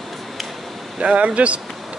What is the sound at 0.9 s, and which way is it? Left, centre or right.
Speech, right.